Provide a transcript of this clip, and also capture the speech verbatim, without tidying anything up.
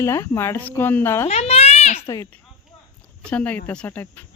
ಇಲ್ಲ, ಮಾಡಿಸ್ಕೊಂಡಾಳ. ಮಸ್ತ್ ಆಗೈತಿ, ಚಂದ ಆಗೈತಿ ಹೊಸ ಟೈಪ್.